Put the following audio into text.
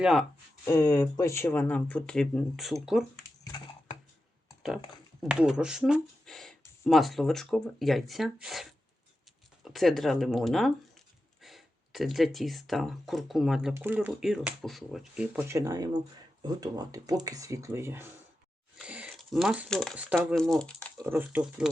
Для печива нам потрібен цукор, так, борошно, масло вершкове, яйця, цедра лимона, це для тіста, куркума для кольору і розпушувач. І починаємо готувати, поки світло є. Масло ставимо розтоплювати.